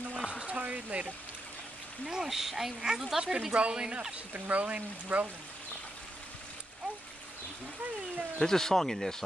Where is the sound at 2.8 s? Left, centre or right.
Centre.